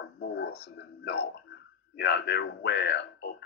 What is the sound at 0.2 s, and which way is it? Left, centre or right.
Speech, left.